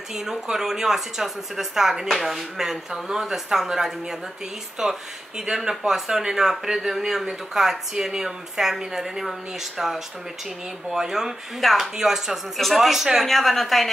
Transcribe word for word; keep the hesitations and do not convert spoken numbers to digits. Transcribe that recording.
Karantinu, koroni, osjećala sam se da stagniram mentalno, da stalno radim jedno te isto, idem na posao, ne napredujem, nemam edukacije, nemam seminare, nemam ništa što me čini boljom. Da. I osjećala sam se I što te loše. ispunjava na taj.